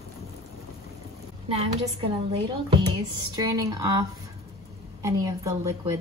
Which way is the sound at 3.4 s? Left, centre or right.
Centre.